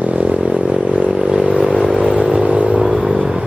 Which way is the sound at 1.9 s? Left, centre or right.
Right.